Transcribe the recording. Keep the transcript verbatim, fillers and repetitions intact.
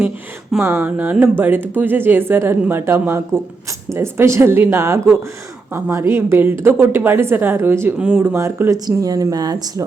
మా నాన్న బడిత పూజ చేశారనమాట మాకు, ఎస్పెషల్లీ నాకు. మరి బెల్ట్తో కొట్టి పడేశారు ఆ రోజు, మూడు మార్కులు వచ్చినాయి అని మ్యాథ్స్లో.